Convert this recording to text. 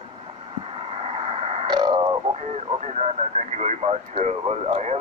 Okay then, thank you very much. Well, I have